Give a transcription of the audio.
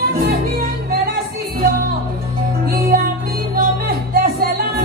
Es bien merecido y a mí no me estés celando.